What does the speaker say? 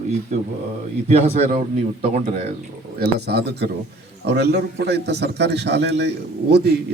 ಇದು ಇತಿಹಾಸ ಇರೋರು ನೀವು ತಗೊಂಡ್ರೆ, ಎಲ್ಲ ಸಾಧಕರು ಅವರೆಲ್ಲರೂ ಕೂಡ ಇಂಥ ಸರ್ಕಾರಿ ಶಾಲೆಯಲ್ಲಿ ಓದಿ.